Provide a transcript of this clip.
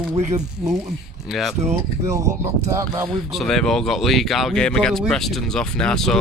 Wigan, Luton, Stoke, they all got knocked out. Now we've got. So they've all got league. Our game against Preston's off now, so.